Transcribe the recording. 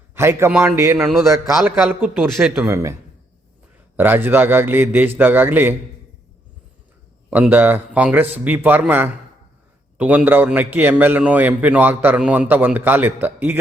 High command ಏನು ಅನ್ನೋದು ಕಾಲ ಕಾಲಕ್ಕೂ ತೋರ್ಸೈತು ಒಮ್ಮೊಮ್ಮೆ. ರಾಜ್ಯದಾಗಲಿ ದೇಶದಾಗಲಿ ಒಂದು ಕಾಂಗ್ರೆಸ್ ಬಿ ಫಾರ್ಮ ತಗೊಂಡ್ರೆ ಅವ್ರು ನಕ್ಕಿ MLನೋ MPನೋ ಆಗ್ತಾರನ್ನುವಂಥ ಒಂದು ಕಾಲಿತ್ತು. ಈಗ.